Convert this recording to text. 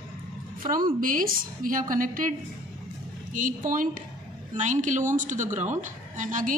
From base we have connected 8.9 kiloohms to the ground, and again